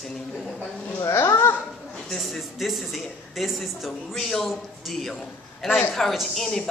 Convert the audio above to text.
Anymore. Well, This is it. This is the real deal. And I encourage anybody.